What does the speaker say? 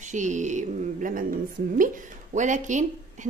شي بلا ما نسمي، ولكن.